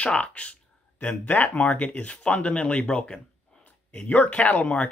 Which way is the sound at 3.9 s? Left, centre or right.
Left.